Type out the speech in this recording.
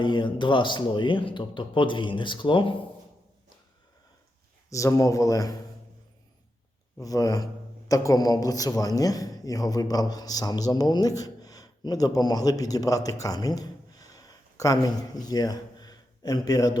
Два слої, тобто подвійне скло. Замовили в такому облицюванні, його вибрав сам замовник. Ми допомогли підібрати камінь. Камінь є Емпірадор.